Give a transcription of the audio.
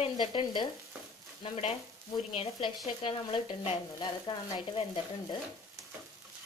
വെന്തിട്ടുണ്ട്. നമ്മുടെ മുരിങ്ങയുടെ ഫ്ലഷൊക്കെ നമ്മൾ ഇട്ടിട്ടുണ്ടായിരുന്നല്ലോ, അതൊക്കെ നന്നായിട്ട് വെന്തിട്ടുണ്ട്.